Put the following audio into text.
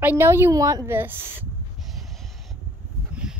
I know you want this.